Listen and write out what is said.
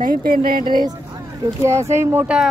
नहीं पहन रहे हैं ड्रेस, क्योंकि ऐसे ही मोटा।